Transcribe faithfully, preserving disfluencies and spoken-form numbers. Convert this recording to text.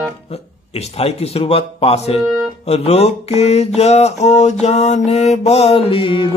स्थायी की शुरुआत पा से, रोके जाओ जाने वाली।